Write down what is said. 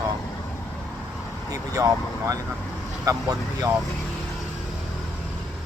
ที่พยอมวังน้อยนะครับตำบลพยอม